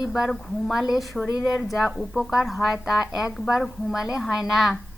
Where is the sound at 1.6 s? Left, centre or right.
Centre.